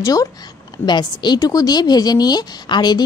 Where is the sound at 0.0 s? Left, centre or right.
Left.